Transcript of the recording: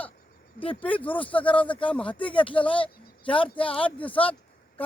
DP दुरुस्त करायचं काम हाती घेतलेलं आहे. 4 ते 8 दिवसात.